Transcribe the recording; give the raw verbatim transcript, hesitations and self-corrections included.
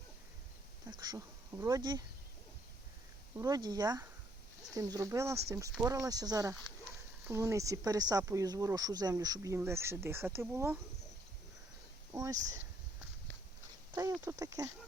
Так що, вроді, вроді я з тим зробила, з тим споралася. Зараз полуниці пересапую, зворошу землю, щоб їм легше дихати було. Ось. Та й ото таке.